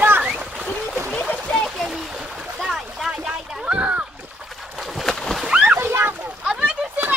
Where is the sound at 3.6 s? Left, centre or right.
Right.